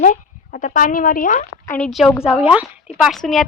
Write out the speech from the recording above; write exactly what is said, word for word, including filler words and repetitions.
आता पाणी मारूया आणि जेवक जाऊया. ती पासून.